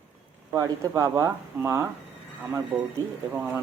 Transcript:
বাড়িতে বাবা, মা, আমার বৌদি এবং আমার।